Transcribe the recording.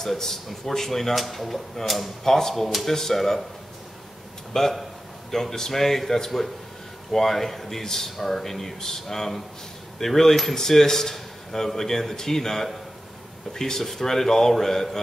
That's unfortunately not possible with this setup, but don't dismay, that's why these are in use. They really consist of, again, the T-nut, a piece of threaded Awlrach,